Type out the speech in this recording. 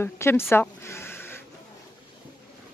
Comme ça.